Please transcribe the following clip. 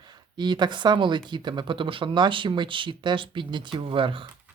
І так само летітиме, тому що наші мечі теж підняті вверх.